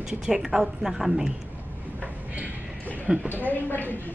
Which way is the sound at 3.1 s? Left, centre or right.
Right.